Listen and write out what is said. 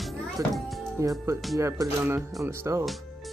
You gotta put it on the stove.